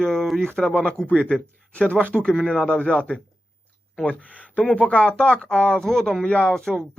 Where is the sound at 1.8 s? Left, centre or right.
Centre.